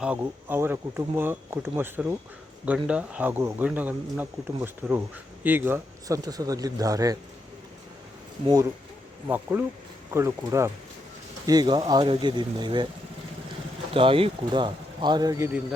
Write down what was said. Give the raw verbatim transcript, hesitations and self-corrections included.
ಹಾಗೂ ಅವರ ಕುಟುಂಬ ಕುಟುಂಬಸ್ಥರು, ಗಂಡ ಹಾಗೂ ಗಂಡನ ಕುಟುಂಬಸ್ಥರು ಈಗ ಸಂತಸದಲ್ಲಿದ್ದಾರೆ. ಮೂರು ಮಕ್ಕಳು ಕೂಡ ಈಗ ಆರೋಗ್ಯದಿಂದಿವೆ. ತಾಯಿ ಕೂಡ ಆರೋಗ್ಯದಿಂದ.